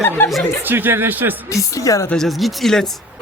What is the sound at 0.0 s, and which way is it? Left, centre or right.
Speech, left.